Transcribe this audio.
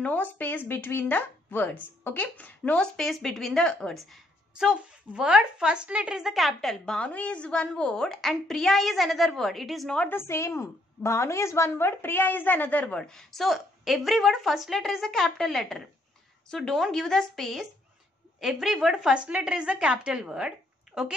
No space between the words. Okay, no space between the words. So word first letter is the capital. Bhanu is one word and Priya is another word. It is not the same. Bhanu is one word, Priya is another word. So every word first letter is a capital letter. So don't give the space. Every word first letter is a capital word. Okay.